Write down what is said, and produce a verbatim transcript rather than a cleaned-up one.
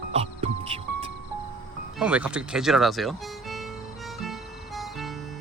아픈 기억들. 형 왜 갑자기 개지랄 하세요?